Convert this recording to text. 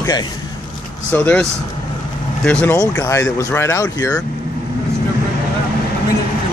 Okay, so there's an old guy that was right out here.